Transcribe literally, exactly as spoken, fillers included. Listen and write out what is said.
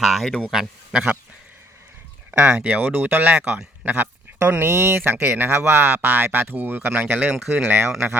ผ่าให้ดูกันนะครับ อ่าเดี๋ยวดูต้นแรกก่อนนะครับ ต้นนี้สังเกตนะครับว่าปลายปลาทูกำลังจะเริ่มขึ้นแล้วนะครับ